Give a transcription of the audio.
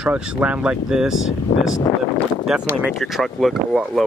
Trucks land like this, this lip would definitely make your truck look a lot lower.